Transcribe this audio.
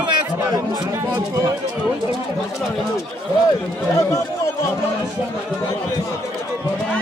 Bàbá.